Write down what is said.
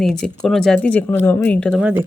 যে কোনো জাতি যে কোনো ধর্মের রিংটা তোমরা দেখতে।